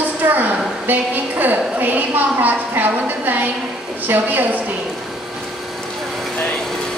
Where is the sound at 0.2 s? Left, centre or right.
Right.